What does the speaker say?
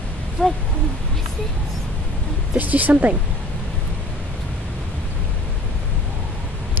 Like glasses? Just do something.